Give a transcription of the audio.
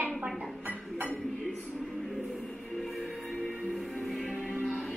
Button.